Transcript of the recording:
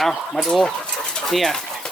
เอามาดู เนี่ย